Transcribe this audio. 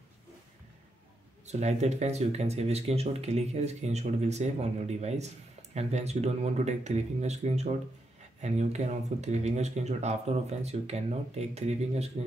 So like that friends, you can save a screenshot. Click here, screenshot will save on your device. And friends, you don't want to take three finger screenshot, and you can also three finger screenshot. After offense, you cannot take three finger screenshot.